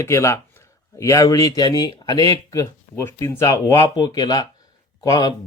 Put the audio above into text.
केला. यावेळी त्यांनी अनेक गोष्टींचा उहापोह केला.